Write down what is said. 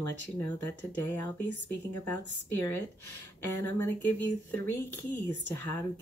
Let you know that today I'll be speaking about spirit, and I'm going to give you 3 keys to how to